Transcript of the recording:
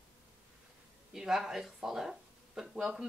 Jullie waren uitgevallen. But welcome.